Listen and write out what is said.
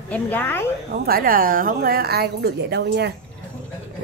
Em gái. Không phải ai cũng được vậy đâu nha.